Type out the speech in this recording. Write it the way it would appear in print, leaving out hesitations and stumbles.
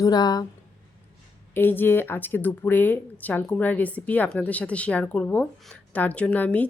বন্ধুরা, এই যে আজকে দুপুরে চাল কুমড়ার রেসিপি আপনাদের সাথে শেয়ার করব। তার জন্য আমি